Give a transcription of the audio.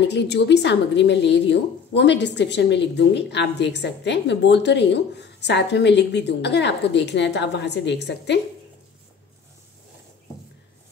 के लिए जो भी सामग्री मैं ले रही हूँ वो मैं डिस्क्रिप्शन में लिख दूंगी, आप देख सकते हैं। मैं बोल तो रही हूँ, साथ में मैं लिख भी दूंगी। अगर आपको देखना है तो आप वहाँ से देख सकते हैं।